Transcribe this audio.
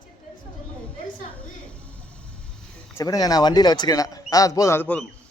சரி விடுங்க, நான் வண்டியில் வச்சுக்கிறேன். அது போதும், அது போதும்.